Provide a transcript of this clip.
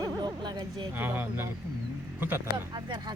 Lock লাগাইছে। হ্যাঁ, খুলতাম না।